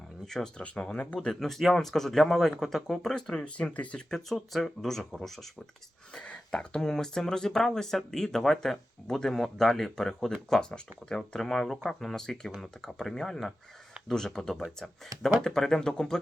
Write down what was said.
Нічого страшного не буде. Ну, я вам скажу, для маленького такого пристрою 7500 — це дуже хороша швидкість. Так, тому ми з цим розібралися, і давайте будемо далі переходити. Класна штука. Я от тримаю в руках, ну наскільки вона така преміальна, дуже подобається. Давайте перейдемо до комплектації.